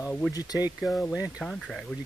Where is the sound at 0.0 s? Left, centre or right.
Centre.